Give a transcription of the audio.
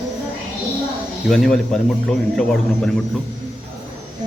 ఇవన్నీ వాళ్ళ పనిముట్లు, ఇంట్లో వాడుకున్న పనిముట్లు.